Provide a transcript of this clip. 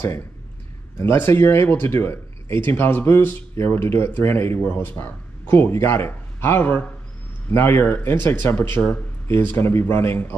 And let's say you're able to do it. 18 pounds of boost, you're able to do it 380 wheel horsepower. Cool, you got it. However, now your intake temperature is going to be running a